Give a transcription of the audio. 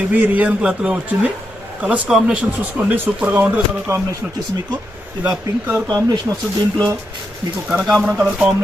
Heavy rayon cloth లో వచ్చింది. Colours combination చూసుకోండి, సూపర్ గా ఉంటుంది. కలర్ కాంబినేషన్ వచ్చేసి మీకు ఇలా pink colour combination వస్తుంది. దీంట్లో మీకు కనకాంబరం కలర్ కాంబినేషన్.